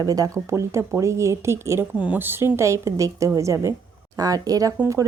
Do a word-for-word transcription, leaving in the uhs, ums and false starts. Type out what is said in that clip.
দেখো পলিটা পড়ে গিয়ে ঠিক এরকম মসৃণ টাইপের দেখতে হয়ে যাবে। আর এরকম করে।